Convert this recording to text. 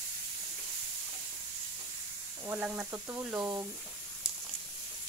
Walang natutulog.